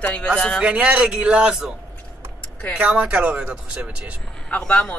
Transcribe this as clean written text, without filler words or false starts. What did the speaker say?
אני ודנה. הסופגניה הרגילה הזו, כן. כמה קלוריות את חושבת שיש בה? 400.